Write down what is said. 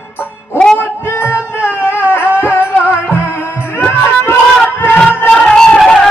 ओटे।